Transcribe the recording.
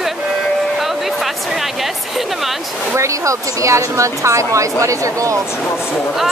I will be faster, I guess, in a month. Where do you hope to be at in a month time-wise? What is your goal?